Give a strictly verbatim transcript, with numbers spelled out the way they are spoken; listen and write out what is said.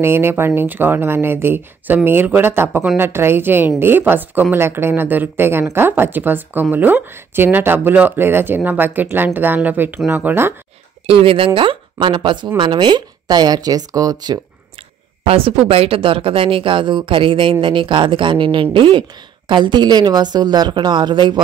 నేనే పండించుకోవడం అనేది. సో మీరు కూడా తప్పకుండా ట్రై చేయండి. పసుపు కొమ్ములు ఎక్కడైనా దొరికితే కనుక పచ్చి పసుపు కొమ్ములు చిన్న టబ్బులో లేదా చిన్న బకెట్ లాంటి దానిలో పెట్టుకున్నా కూడా ఈ విధంగా మన పసుపు మనమే తయారు చేసుకోవచ్చు. పసుపు బయట దొరకదని కాదు, ఖరీదైందని కాదు కానివ్వండి, కల్తీ లేని వస్తువులు దొరకడం అరుదైపో.